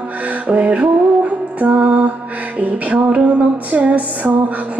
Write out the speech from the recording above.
외롭다. 이별은 어째서.